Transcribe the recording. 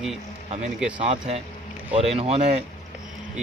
हम इनके साथ हैं और इन्होंने।